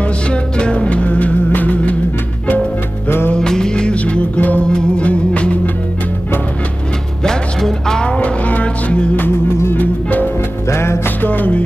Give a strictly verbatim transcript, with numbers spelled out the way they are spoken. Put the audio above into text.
September, the leaves were gold. That's when our hearts knew that story.